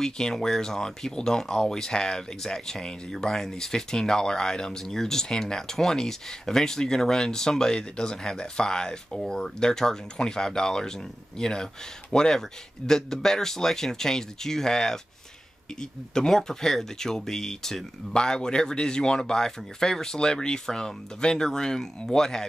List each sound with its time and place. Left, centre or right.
0.0 s speech: centre